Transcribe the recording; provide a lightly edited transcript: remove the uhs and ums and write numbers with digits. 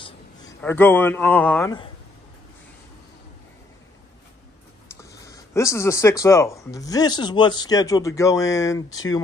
Are going on. This is a 6.0. This is what's scheduled to go into